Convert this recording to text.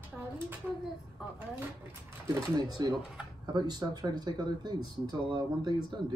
How do you put this on? Give it to me so you don't. How about you stop trying to take other things until one thing is done, dude?